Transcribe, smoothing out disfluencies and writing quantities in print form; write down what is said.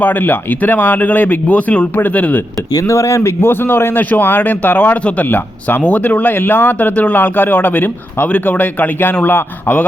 പാടില്ല, ഇത്തരം ആളുകളെ ബിഗ് ബോസിൽ ഉൾപ്പെടുത്തരുത് എന്ന് പറയാൻ ബിഗ് ബോസ് എന്ന് പറയുന്ന ഷോ ആരുടെയും തറവാട് സ്വത്തല്ല. സമൂഹത്തിലുള്ള എല്ലാ തരത്തിലുള്ള ആൾക്കാരും അവിടെ വരും. അവർക്ക് അവിടെ കളിക്കാനുള്ള അവകാശം.